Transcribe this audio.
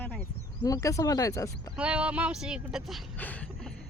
म्हणायचं. मग कसं म्हणायचं असतं? होय हो मावशी, कुठं चाल?